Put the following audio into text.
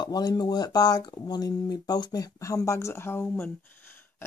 One in my work bag, one in both my handbags at home, and